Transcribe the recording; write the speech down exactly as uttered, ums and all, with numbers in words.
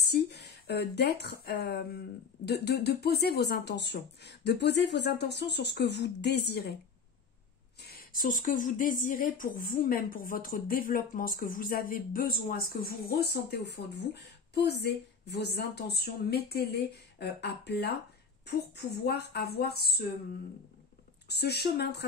Euh, d'être, euh, de, de, de poser vos intentions, de poser vos intentions sur ce que vous désirez, sur ce que vous désirez pour vous-même, pour votre développement, ce que vous avez besoin, ce que vous ressentez au fond de vous. Posez vos intentions, mettez-les euh, à plat pour pouvoir avoir ce, ce chemin.